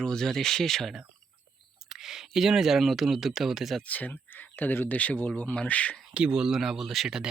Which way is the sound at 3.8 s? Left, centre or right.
Left.